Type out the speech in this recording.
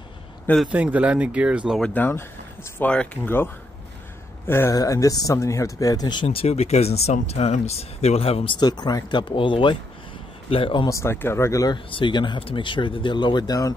Another thing, the landing gear is lowered down as far as it can go. And this is something you have to pay attention to, because sometimes they will have them still cranked up all the way, almost like a regular. So you're going to have to make sure that they're lowered down.